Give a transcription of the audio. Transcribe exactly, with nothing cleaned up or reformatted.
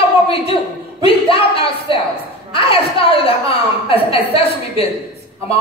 What we do. We doubt ourselves. I have started an um, accessory business. I'm